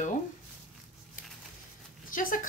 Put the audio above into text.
It's just a